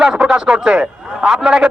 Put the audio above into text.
প্রকাশ করছে। আপনারা।